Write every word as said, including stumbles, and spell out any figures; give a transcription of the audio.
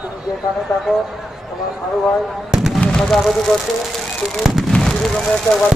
তুমি যেখানে থাকো, তোমার সাধু ভাই তোমাকে খোঁজাখুঁজি করছে, তুমি।